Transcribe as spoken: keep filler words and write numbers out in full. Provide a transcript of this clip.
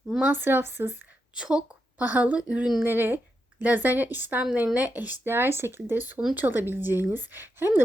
Masrafsız, çok pahalı ürünlere, lazer işlemlerine eşdeğer şekilde sonuç alabileceğiniz hem de